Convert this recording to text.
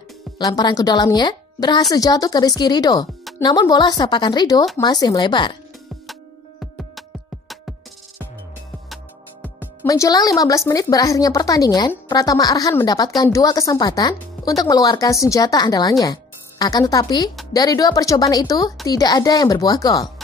Lemparan ke dalamnya berhasil jatuh ke Rizky Ridho, namun bola sepakan Ridho masih melebar. Menjelang 15 menit berakhirnya pertandingan, Pratama Arhan mendapatkan dua kesempatan untuk mengeluarkan senjata andalannya. Akan tetapi, dari dua percobaan itu tidak ada yang berbuah gol.